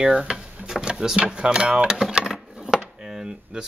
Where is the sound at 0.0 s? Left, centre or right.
Centre.